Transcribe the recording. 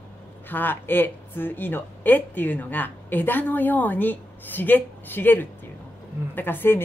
はえついのえっていうのが枝のように茂るっていうの。だから生命。